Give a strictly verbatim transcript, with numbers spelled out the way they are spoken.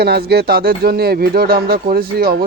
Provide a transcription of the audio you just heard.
আজকে তাদের জন্য এই ভিডিওটা আমরা করেছি। অবশ্যই।